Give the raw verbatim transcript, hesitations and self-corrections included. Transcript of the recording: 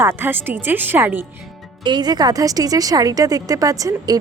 কাঁথা স্টিচের শাড়ি। এই যে কাঁথা স্টিচের শাড়িটা দেখতে পাচ্ছেন।